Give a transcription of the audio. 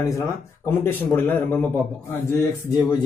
சொல்லலாம் கம்யூட்டேஷன் போர்டில் ரொம்ப ரொம்ப பார்ப்போம். JX JY.